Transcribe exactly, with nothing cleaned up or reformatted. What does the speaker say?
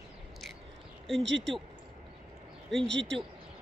Njitu. Njitu.